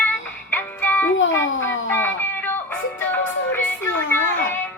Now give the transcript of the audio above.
우와, 스테고사우루스야.